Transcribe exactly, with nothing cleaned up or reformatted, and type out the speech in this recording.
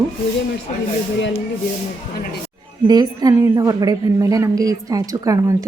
ಪೂಜೆ ಮಾಡಿಸೋದು ಇಲ್ಲಿ ಬರೀ ಅಲ್ಲಿ ದೇವ್ರು ಮಾಡ್ತಾರೆ. ದೇವಸ್ಥಾನದಿಂದ ಹೊರಗಡೆ ಬಂದಮೇಲೆ ನಮಗೆ ಈ ಸ್ಟ್ಯಾಚು ಕಾಣುವಂಥದ್ದು.